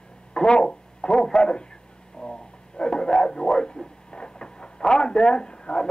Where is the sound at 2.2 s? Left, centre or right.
Left.